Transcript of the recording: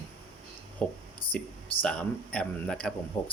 63 แอมป์นะครับผม